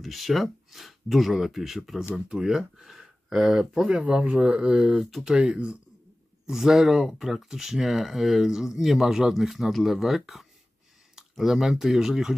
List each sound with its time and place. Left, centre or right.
0.0 s speech: centre
2.1 s speech: centre
3.9 s speech: right